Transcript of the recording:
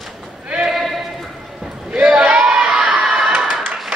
Yeah!